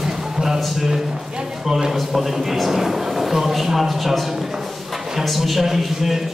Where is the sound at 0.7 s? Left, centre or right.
Centre.